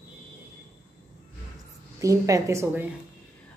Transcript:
3:35 हो गए हैं।